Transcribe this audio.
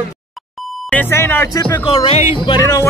This ain't our typical rave, but it'll work.